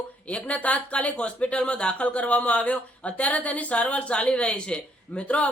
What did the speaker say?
એકને તાત્કાલિક હોસ્પિટલમાં દાખલ કરવામાં આવ્યો. અત્યારે તેની સારવાર ચાલી રહી છે. મિત્રો.